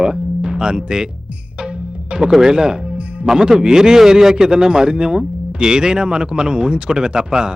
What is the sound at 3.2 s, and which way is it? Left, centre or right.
A man's voice, centre.